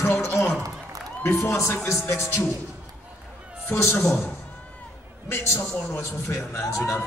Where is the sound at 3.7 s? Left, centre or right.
Left.